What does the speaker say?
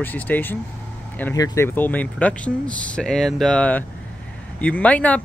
Station, and I'm here today with Old Main Productions, and you might not